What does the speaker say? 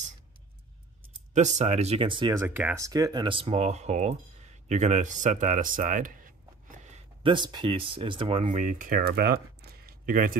This side, as you can see, has a gasket and a small hole. You're going to set that aside. This piece is the one we care about. You're going to